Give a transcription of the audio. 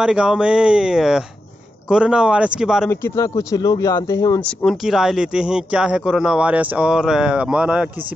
हमारे गांव में कोरोना वायरस के बारे में कितना कुछ लोग जानते हैं, उनकी राय लेते हैं क्या है कोरोना वायरस। और माना किसी।